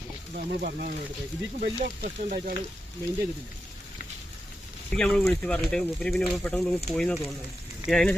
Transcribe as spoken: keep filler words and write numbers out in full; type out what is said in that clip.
നമ്മൾ പറഞ്ഞ ഇതിക്കും വലിയ പ്രശ്നം ഉണ്ടായിട്ട് ആൾ മെയിൻറ്റെയിൻ ചെയ്തിട്ടില്ല. നമ്മൾ വിളിച്ച് പറഞ്ഞിട്ട് മൂപ്പര് പിന്നെ പെട്ടെന്ന് പോയിന്നാ തോന്നുന്നത്. പിന്നെ അതിന്.